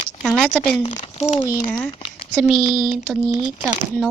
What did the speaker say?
อย่างแรกจะเป็นคู่นี้นะ จะมีตัวนี้กับนก